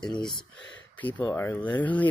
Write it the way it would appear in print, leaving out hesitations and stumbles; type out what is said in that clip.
And these people are literally